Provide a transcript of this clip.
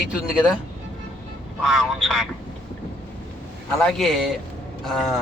ఉంది కదా? అవును సార్. అలాగే.